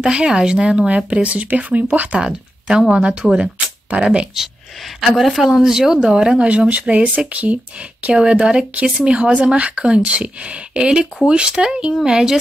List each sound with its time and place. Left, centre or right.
0.0 s speech: right
2.1 s speech: right
3.9 s speech: right
5.1 s speech: centre
6.4 s speech: right
8.1 s speech: right